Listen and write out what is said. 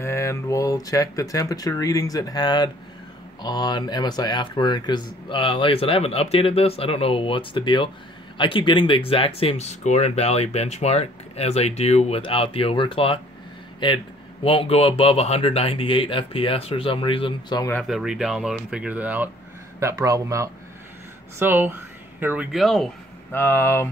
And we'll check the temperature readings it had on MSI Afterburner, because like I said, I haven't updated this. I don't know what's the deal. I keep getting the exact same score in Valley Benchmark as I do without the overclock. It won't go above 198 FPS for some reason, so I'm going to have to re-download and figure that problem out. So here we go.